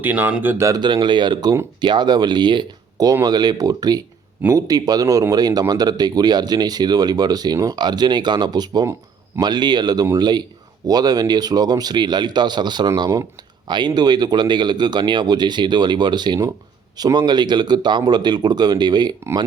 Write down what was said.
4 தரித்திரங்களை அறுக்கும் தியாகவல்லியே கோமகளே போற்றி. 111 முறை இந்த மந்திரத்தை கூறி அர்ச்சனை செய்து வழிபாடு செய்யணும். அர்ச்சனைக்கான புஷ்பம் மல்லி அல்லது முல்லை. ஓத வேண்டிய ஸ்லோகம் ஸ்ரீ லலிதா சகஸ்ரநாமம். 5 வயது குழந்தைகளுக்கு கன்னியா பூஜை செய்து வழிபாடு செய்யணும். சுமங்கலிகளுக்கு தாம்பூலத்தில் கொடுக்க வேண்டியவை.